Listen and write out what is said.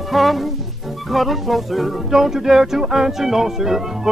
Come, cuddle closer, don't you dare to answer no, sir.